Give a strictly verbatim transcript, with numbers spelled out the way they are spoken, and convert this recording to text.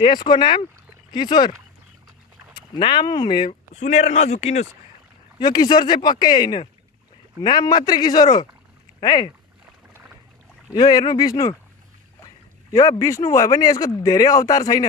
यसको नाम किशोर। नाम सुनेर नझुक्किनुहोस्, यो किशोर चाहिँ पक्कै होइन, नाम मात्रै किशोर हो है। यो हेर्नु विष्णु, यो विष्णु भए पनि यसको धेरै अवतार छैन।